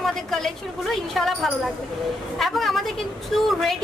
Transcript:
আমাদের কালেকশনগুলো ইনশাআল্লাহ ভালো লাগবে। এবং আমাদের কিন্তু রেডি।